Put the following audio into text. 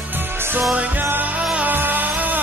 Sonhar.